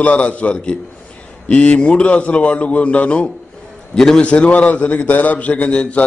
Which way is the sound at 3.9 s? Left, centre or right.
Centre.